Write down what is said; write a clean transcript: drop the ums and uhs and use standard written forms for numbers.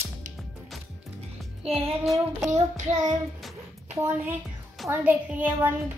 ये है new prime phone है और देखिए 1।